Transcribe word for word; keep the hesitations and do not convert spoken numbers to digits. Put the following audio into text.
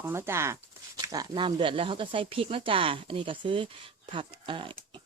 เนาะจ้า กะน้ำเดือดแล้วเขาก็ใส่พริกนะจ้าอันนี้ก็คือผักเอ่อ